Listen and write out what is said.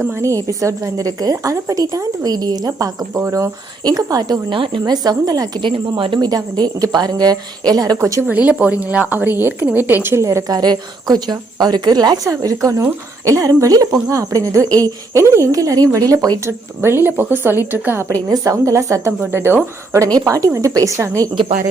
Episode வந்திருக்கு. அதை பற்றி தான் இந்த வீடியோவில் பார்க்க போகிறோம். இங்கே பார்த்தோம்னா நம்ம சகுந்தலா கிட்டே நம்ம மதுமிதா வந்து இங்கே பாருங்க, எல்லாரும் கொஞ்சம் வெளியில் போகிறீங்களா, அவர் ஏற்கனவே டென்ஷனில் இருக்காரு, கொஞ்சம் அவருக்கு ரிலாக்ஸாக இருக்கணும், எல்லாரும் வெளியில் போங்க அப்படின்னது. ஏய் என்னடி எங்க எல்லாரையும் வெளியில போக சொல்லிட்டு இருக்கா அப்படின்னு சகுந்தலா சத்தம் போட்டதும் உடனே பாட்டி வந்து பேசுறாங்க. இங்கே பாரு.